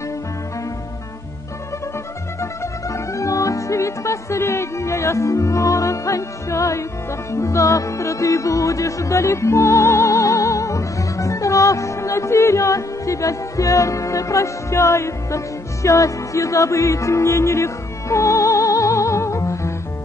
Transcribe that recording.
Ночь ведь последняя скоро кончается, завтра ты будешь далеко. Страшно терять тебя, сердце прощается, счастье забыть мне нелегко.